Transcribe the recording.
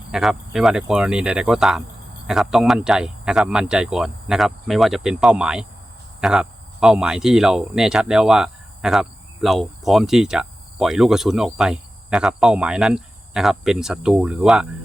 นะครับ ไม่ว่าในกรณีใดๆก็ตามนะครับ ต้องมั่นใจนะครับ มั่นใจก่อนนะครับ ไม่ว่าจะเป็นเป้าหมาย นะครับ เป้าหมายที่เราแน่ชัดแล้วว่านะครับ เราพร้อมที่จะปล่อยลูกกระสุนออกไปนะครับ เป้าหมายนั้นนะครับ เป็นศัตรูหรือว่า